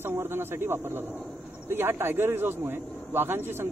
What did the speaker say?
संवर्धनासाठी वापरला जातो. तर ह्या टायगर रिझर्व्हमुळे वाघांची संख्या.